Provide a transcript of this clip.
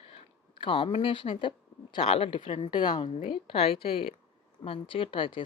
Combination అయితే చాలా డిఫరెంట్గా ఉంది. మంచిగా ట్రై.